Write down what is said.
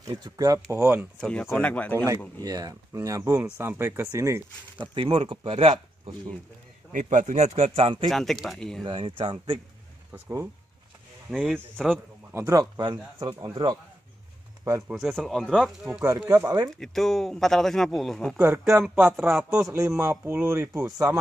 Ini juga pohon. Iya, connect Pak, connect. Ya, menyambung sampai ke sini, ke timur, ke barat, bosku. Iya. Ini batunya juga cantik. Cantik Pak, iya. Nah, ini cantik, bosku. Ini serut ondrok, bahan serut ondrok. Bahan bonsai serut ondrok, buka harga Pak Lim? Itu 450 Pak. Buka harga 450.000 sama.